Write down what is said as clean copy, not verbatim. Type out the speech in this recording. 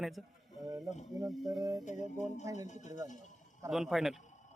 लंपीनंतर त्याच्या दोन फायनल तिकडे झाले. दोन फायनल.